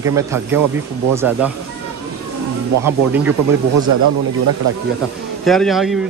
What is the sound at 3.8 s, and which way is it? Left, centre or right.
Speech, right.